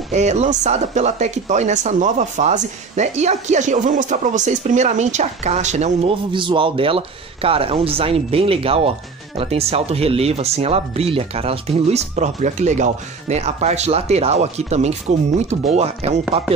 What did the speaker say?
Lançada pela Tectoy nessa nova fase, né? E aqui eu vou mostrar pra vocês primeiramente a caixa, né? Um novo visual dela. Cara, é um design bem legal, ó. Ela tem esse alto relevo, assim, ela brilha, cara, ela tem luz própria, olha que legal, né? A parte lateral aqui também que ficou muito boa, é um papelão.